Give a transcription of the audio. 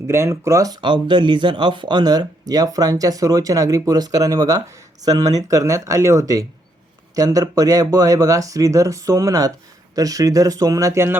Grand Cross of the Legion of Honour या फ्रान्सच्या सर्वोच्च नागरी पुरस्काराने बघा सन्मानित करण्यात आले होते. त्यानंतर पर्याय ब आहे बघा श्रीधर सोमनाथ. तर श्रीधर सोमनाथ यांना.